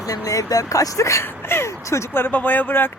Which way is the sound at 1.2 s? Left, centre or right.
Left.